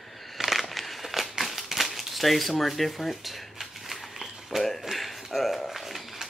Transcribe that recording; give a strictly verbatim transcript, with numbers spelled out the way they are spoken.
Stay somewhere different. But, uh,